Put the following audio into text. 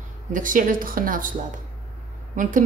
داكشي علاش دخلناها في شلاضه. ونكمل.